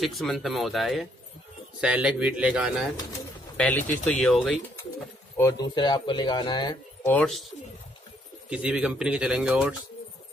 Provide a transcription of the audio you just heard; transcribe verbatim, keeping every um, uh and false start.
Six month में होता है ये। सेरेलैक वीट लेकर आना है, पहली चीज़ तो ये हो गई। और दूसरे आपको लेकर आना है ओट्स, किसी भी कंपनी के चलेंगे ओट्स।